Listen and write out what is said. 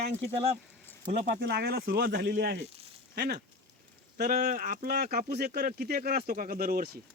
आणखी त्याला फुलपाती लागायला सुरुवात झालेली आहे, है ना? तर आपला कापूस एकर किती एकर असतो काका दरवर्षी?